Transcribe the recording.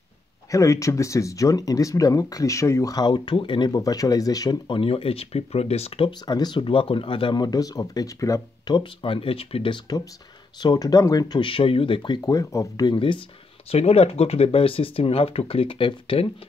Hello YouTube, this is John. In this video, I'm going to show you how to enable virtualization on your HP Pro desktops, and this would work on other models of HP laptops and HP desktops. So today I'm going to show you the quick way of doing this. So in order to go to the BIOS system, you have to click F10.